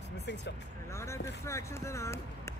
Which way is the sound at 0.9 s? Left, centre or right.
Centre.